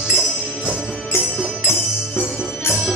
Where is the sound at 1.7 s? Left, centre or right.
Left.